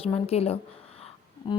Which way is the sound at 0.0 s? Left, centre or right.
Left.